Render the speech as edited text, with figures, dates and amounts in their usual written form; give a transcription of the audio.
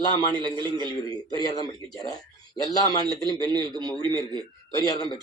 எல்லா மாநிலங்களிலும் கல்வி இருக்கு, பெரியார் தான் படிக்க வச்சாரு. எல்லா மாநிலத்திலும் பெண்களுக்கு உரிமை இருக்கு, பெரியார் தான்.